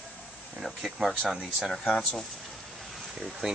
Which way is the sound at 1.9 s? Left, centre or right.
Centre.